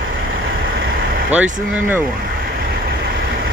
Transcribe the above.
Placing the new one.